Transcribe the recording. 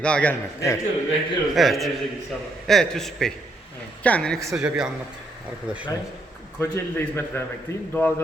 Daha gelmedi. Evet. Bekliyoruz, bekliyoruz. Evet. Daha gelecek inşallah. Evet Yusuf Bey. Kendini kısaca bir anlat arkadaşlar. Ben Kocaeli'de hizmet vermekteyim. Doğalgaz.